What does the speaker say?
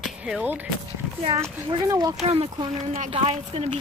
Killed. Yeah, we're gonna walk around the corner and that guy is gonna be